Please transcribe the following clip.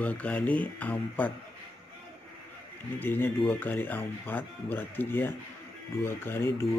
Kali A4. Ini jadinya 2 kali A4, berarti dia 2 kali 2.